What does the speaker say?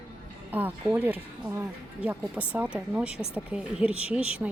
А колір, як описати, ну щось таке гірчичне.